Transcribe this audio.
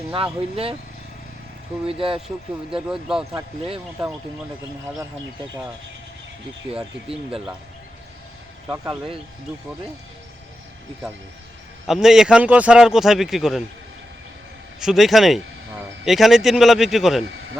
না হইলে সুবিধা, সুখ সুবিধা রোদ বাও থাকলে মোটামুটি মনে করেন হাজার খানি টাকা বিক্রি আর কি, তিন বেলা, সকালে, দুপুরে, বিকালে। আপনি এখানকার ছাড়া আর কোথায় বিক্রি করেন? শুধু এখানেই? হ্যাঁ। এখানেই তিন বেলা বিক্রি করেন? না।